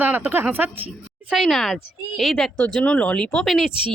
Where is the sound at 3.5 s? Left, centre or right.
Centre.